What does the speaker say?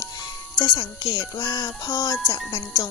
จะสังเกตว่าพ่อจะบรรจง